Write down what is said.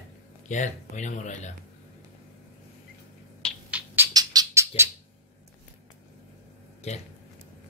Gel. Oynama orayla. Gel. Gel.